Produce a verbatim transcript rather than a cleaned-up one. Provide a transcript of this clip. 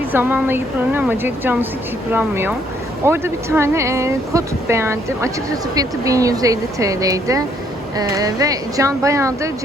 Zamanla yıpranıyor ama Jack Jones hiç yıpranmıyor. Orada bir tane e, kot beğendim. Açıkçası fiyatı bin yüz elli T L'ydi. E, ve Can bayağıdır.